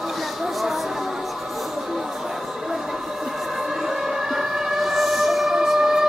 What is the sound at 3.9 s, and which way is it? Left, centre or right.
Music, centre.